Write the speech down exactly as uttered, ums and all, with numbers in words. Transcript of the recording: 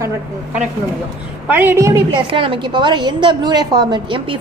Convert connect பண்ண முடியும். பழைய டிவிடி பிளேயர்ஸில் நமக்கு இப்போ வர எந்த Blu-ray format, MP.